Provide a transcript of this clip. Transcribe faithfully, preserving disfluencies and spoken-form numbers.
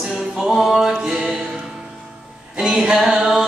Soon forget. And he held.